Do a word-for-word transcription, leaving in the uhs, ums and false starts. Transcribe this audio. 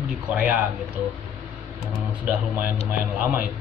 Di Korea gitu, yang sudah lumayan-lumayan lama itu.